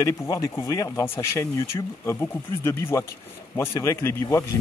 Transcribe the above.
Allez pouvoir découvrir dans sa chaîne YouTube beaucoup plus de bivouacs. Moi, c'est vrai que les bivouacs, j'ai